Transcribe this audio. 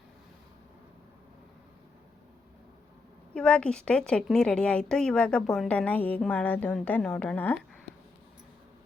ಇವಾಗ ಇಷ್ಟೇ ಚಟ್ನಿ ರೆಡಿ ಆಯಿತು. ಇವಾಗ ಬೋಂಡನ ಹೇಗೆ ಮಾಡೋದು ಅಂತ ನೋಡೋಣ.